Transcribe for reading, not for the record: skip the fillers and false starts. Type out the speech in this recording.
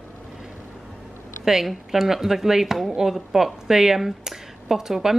thing, but I'm not the label or the box, the bottle, but I'm